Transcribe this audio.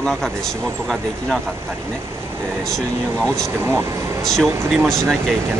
ナ禍で仕事ができなかったりね、収入が落ちても仕送りもしなきゃいけない。